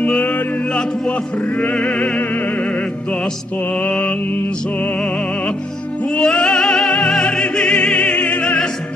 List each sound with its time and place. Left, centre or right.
0.0 s music: centre
3.7 s mantra: centre
4.7 s music: centre